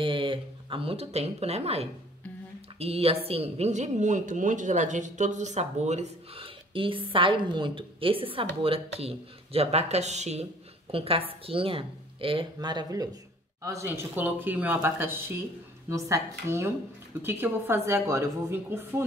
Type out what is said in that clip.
Há muito tempo, né, Mai? Uhum. E assim, vendi muito, muito geladinho de todos os sabores. E sai muito. Esse sabor aqui de abacaxi com casquinha é maravilhoso. Ó, gente, eu coloquei meu abacaxi no saquinho. O que que eu vou fazer agora? Eu vou vir com